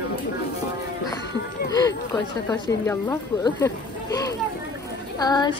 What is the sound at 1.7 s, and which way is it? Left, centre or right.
A woman's voice, centre.